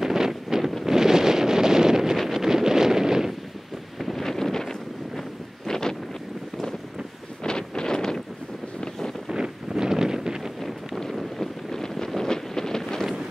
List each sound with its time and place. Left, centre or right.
0.0 s wind noise: centre
4.2 s wind noise: centre
5.7 s wind: centre
7.4 s wind: centre
9.3 s wind noise: centre
11.1 s wind noise: centre